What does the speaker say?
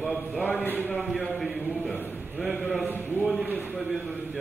Лобзание Ти дам, яко Иуда, но яко разбойник исповедуюся.